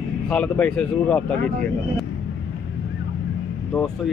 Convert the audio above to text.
खालिद भाई से ज़रूर राब्ता कीजिएगा। दोस्तों।